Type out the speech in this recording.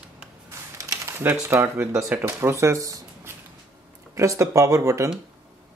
Let's start with the setup process. Press the power button.